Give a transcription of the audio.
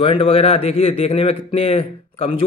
Joint वगैरह देखिए, देखने में कितने कमजोर।